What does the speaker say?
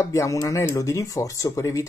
Abbiamo un anello di rinforzo per evitare